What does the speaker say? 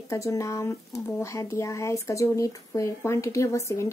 का जो नाम वो है दिया है, इसका जो यूनिट क्वांटिटी है वो 70।